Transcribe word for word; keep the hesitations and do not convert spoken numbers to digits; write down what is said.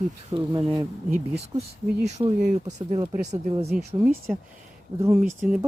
Тут у мене гібіскус відійшов, я його посадила, пересадила з іншого місця. В другому місці не.